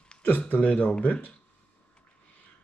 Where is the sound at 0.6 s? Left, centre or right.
Left.